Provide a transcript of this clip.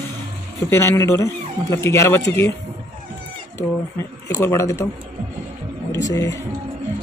59 minute हो रहे हैं, मतलब कि 11 बज चुकी है। तो मैं एक और बढ़ा देता हूँ और इसे।